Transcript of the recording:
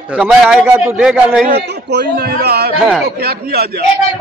समय आएगा तो देगा नहीं। तो कोई नहीं रहा है, तो क्या किया जाए।